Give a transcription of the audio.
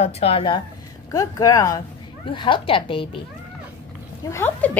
Tala. Good girl. You helped that baby. You helped the baby.